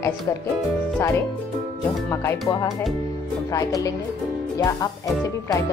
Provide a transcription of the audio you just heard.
ऐसे करके सारे जो मकाई पोहा है हम फ्राई कर लेंगे, या आप ऐसे भी फ्राई कर।